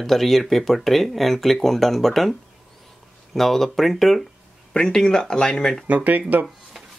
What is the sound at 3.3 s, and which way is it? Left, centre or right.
Speech, centre.